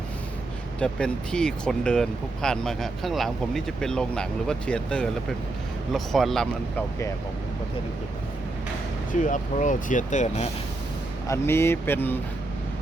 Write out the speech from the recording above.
จะเป็นที่คนเดินพลุกพล่านมากฮะข้างหลังผมนี่จะเป็นโรงหนังหรือว่า theater และเป็นละครลำอันเก่าแก่ของประเทศอังกฤษ ชื่อ Apollo Theater นะฮะ อันนี้เป็น